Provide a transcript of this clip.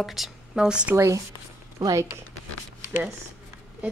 Looked mostly like this.